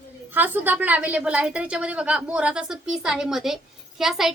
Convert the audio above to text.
हा सुद्धा आपल्याला अवेलेबल आहे. तर ह्याच्यामध्ये बघा, मोराचा असं पीस आहे मध्ये ह्या साईड.